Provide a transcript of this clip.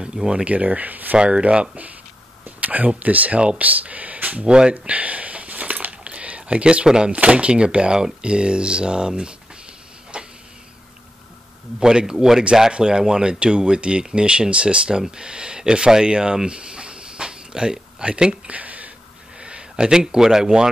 You want to get her fired up. I hope this helps. I guess what I'm thinking about is what exactly I want to do with the ignition system. If I think what I want.